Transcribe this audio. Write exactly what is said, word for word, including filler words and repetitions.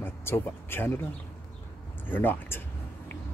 Manitoba, Canada? You're not.